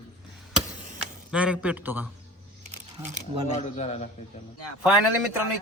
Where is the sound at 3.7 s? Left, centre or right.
Centre.